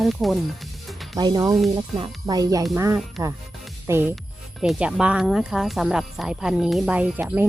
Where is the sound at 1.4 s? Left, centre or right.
Centre.